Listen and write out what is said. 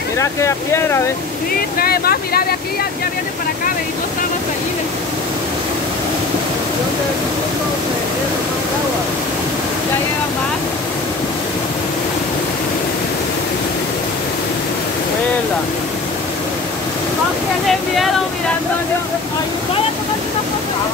Mira aquella piedra, ¿ves? Sí, trae más, mira, de aquí ya viene para acá, ve, y no estamos allí, ve. Ya lleva más. Huela. No tiene miedo, mira, Antonio. Ay, vaya a tomarse una foto.